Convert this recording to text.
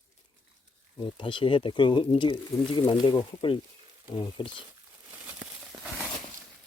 다시 해야 돼. 그리고 움직이면 안 되고 흙을, 그렇지.